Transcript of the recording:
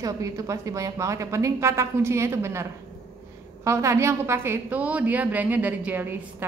Shopee itu pasti banyak banget. Yang penting kata kuncinya itu benar. Kalau tadi yang aku pakai itu dia brandnya dari Jellies.